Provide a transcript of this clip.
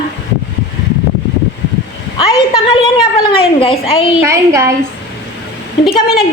Ay, tanghalian nga pala ngayon, guys. Ay, Kain, guys. Hindi kami nag